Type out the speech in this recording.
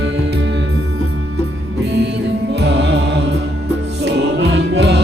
믿음과 소망과.